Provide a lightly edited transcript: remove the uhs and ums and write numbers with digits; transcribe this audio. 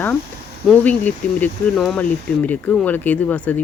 Moving லிஃப்ட்டும் இருக்குது, normal லிஃப்ட்டும் இருக்குது. உங்களுக்கு எது வசதி.